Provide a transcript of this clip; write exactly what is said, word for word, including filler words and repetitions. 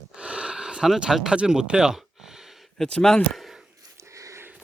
산을 잘 타진 못해요. 그렇지만.